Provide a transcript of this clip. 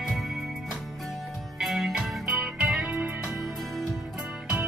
(no speech)